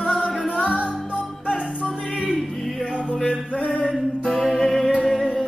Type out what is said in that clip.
Ganando pesadilla adolescente.